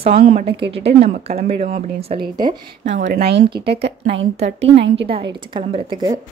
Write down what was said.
சாங்கை மட்டும் கேட்டுட்டு நம்ம கிளம்பிடுவோம் அப்படின்னு சொல்லிட்டு நாங்கள் ஒரு 9 கிட்டக்க, 9:30 9 கிட்ட ஆகிடுச்சு கிளம்புறதுக்கு.